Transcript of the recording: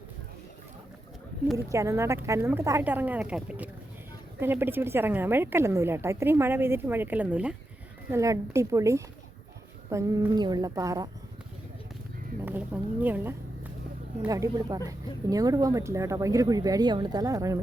ഇരിക്കാനും നടക്കാനും നമുക്ക് താഴോട്ട് ഇറങ്ങാനൊക്കെ പറ്റും. നല്ല പിടിച്ച് പിടിച്ചിറങ്ങാം. വഴുക്കലൊന്നുമില്ല കേട്ടോ. ഇത്രയും മഴ പെയ്തിട്ട് വഴുക്കലൊന്നുമില്ല. നല്ല അടിപൊളി ഭംഗിയുള്ള പാറ, നല്ല ഭംഗിയുള്ള നല്ല അടിപൊളി പാറ. ഇനി അങ്ങോട്ട് പോകാൻ പറ്റില്ല കേട്ടോ, ഭയങ്കര കുഴി, പേടിയാവണം, തല ഇറങ്ങണം.